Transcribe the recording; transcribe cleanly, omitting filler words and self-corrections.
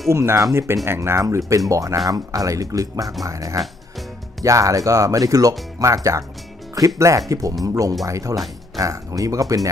อุ้มน้ำนี่เป็นแอ่งน้ำหรือเป็นบ่อน้ำอะไรลึกๆมากมายนะฮะ หญ้าอะไรก็ไม่ได้ขึ้นรกมากจากคลิปแรกที่ผมลงไว้เท่าไหร่ตรงนี้มันก็เป็นแน